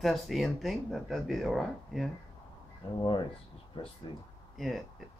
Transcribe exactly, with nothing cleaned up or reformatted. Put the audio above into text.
That's the end thing. That that'd be all right. Yeah. No worries. Just press the. Yeah.